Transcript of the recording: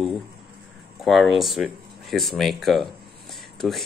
Quarrels with his maker. To